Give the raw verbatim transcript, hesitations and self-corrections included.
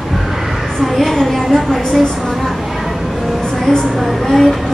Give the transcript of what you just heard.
Saya Eliana Kaisa Iswara. Saya sebagai.